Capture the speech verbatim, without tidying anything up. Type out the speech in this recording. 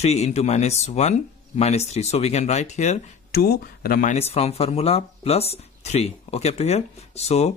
three into minus one minus three. So we can write here two, the minus from formula plus three. Okay, up to here. So.